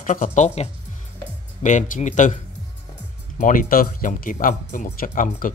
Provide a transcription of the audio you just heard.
Rất là tốt nha. BM94 monitor dòng kiểm âm với một chất âm cực.